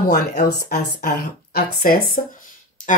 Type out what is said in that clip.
Else has access.